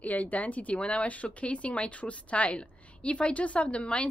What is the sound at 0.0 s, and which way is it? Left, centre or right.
Speech, left.